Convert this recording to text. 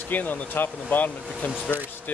Skin on the top and the bottom, it becomes very stiff.